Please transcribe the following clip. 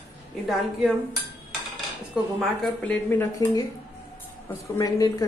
ये डाल के हम इसको घुमाकर प्लेट में रखेंगे और उसको मैरिनेट।